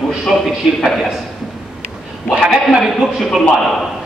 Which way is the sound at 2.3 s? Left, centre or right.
Centre.